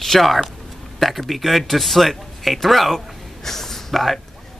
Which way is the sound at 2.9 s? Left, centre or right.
Centre.